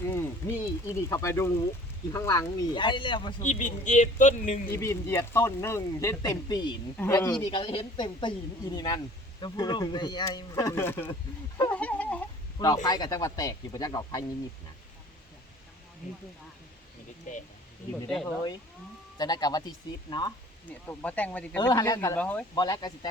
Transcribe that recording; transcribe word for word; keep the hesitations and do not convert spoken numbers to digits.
อืมนี่อีนี่เข้าไปดูอีข้างหลังนี่ ไอ้แล้วมา อีบินเย็บต้นหนึ่ง อีบินเหยียบต้นหนึ่งเห็นเต็มตีนและอีนี่ก็เห็นเต็มตีนอีนี่นั่น จะพูดลงในไอ้ ดอกไผ่กับจังหวัดแตกอยู่ประจักดอกไผ่ยิบๆนะ ไม่ได้แตะ อยู่ไม่ได้เฮ้ยจะได้กับวันที่สิบเนาะ เนี่ยตกบ่แต่งมาดิ เออหันแล้วกัน บ่เฮ้ย บอลแล้วก็สิ